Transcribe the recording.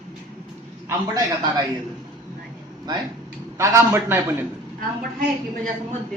आंबट आहे का ताक आई याचं? नाही, ताक आंबट नाही पण याचं. आंबट आहे की, म्हणजे असं मध्यम.